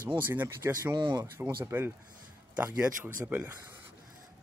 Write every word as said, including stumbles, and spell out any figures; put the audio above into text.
Bon, c'est une application, je sais pas comment ça s'appelle, Target, je crois que ça s'appelle.